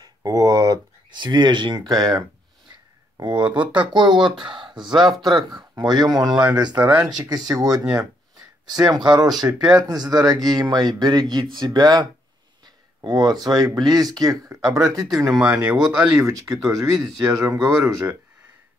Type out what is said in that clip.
Вот, свеженькая. Вот такой вот завтрак в моем онлайн-ресторанчике сегодня. Всем хорошей пятницы, дорогие мои. Берегите себя, вот, своих близких. Обратите внимание, вот оливочки тоже, видите, я же вам говорю уже.